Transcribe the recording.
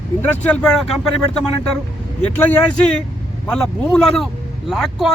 Industrial company పెడతామని అంటారు. ఎట్లా చేసి వాళ్ళ భూములను లాక్కో.